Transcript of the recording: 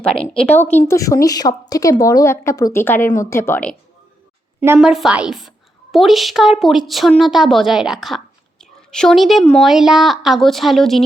পারেন। এটাও কিন্তু শনির সবথেকে বড় একটা প্রতিকারের মধ্যে পড়ে। নাম্বার 5, পরিষ্কার পরিচ্ছন্নতা বজায় রাখা। শনিদেব ময়লা আগোছালো জিনিস।